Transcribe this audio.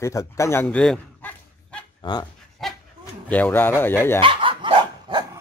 Kỹ thuật cá nhân riêng. Đó. Chèo ra rất là dễ dàng.